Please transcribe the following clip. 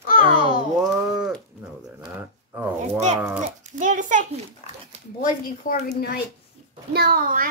Oh, what? No, they're not. Oh, wow. They're the same. Boys get Corviknight. No, I